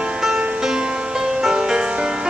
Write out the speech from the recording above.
(no speech)